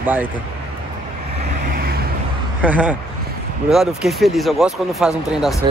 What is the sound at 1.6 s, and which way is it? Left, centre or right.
Vehicle, right.